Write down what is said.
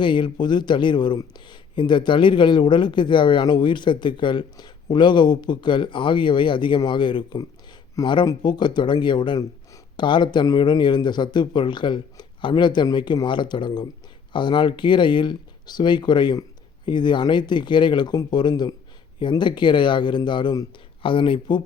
புது தளிர் வரும். இந்த தளிர்களில் உடலுக்கு தேவையான உயிர் சத்துக்கள், உலோக உப்புக்கள் ஆகியவை அதிகமாக இருக்கும். மரம் பூக்கத் தொடங்கியவுடன் காரத்தன்மையுடன் இருந்த சத்துப் பொருட்கள் அமிலத்தன்மைக்கு மாறத் தொடங்கும். அதனால் கீரையில் சுவை குறையும். இது அனைத்து கீரைகளுக்கும் பொருந்தும். எந்த கீரையாக இருந்தாலும் அதனை பூ.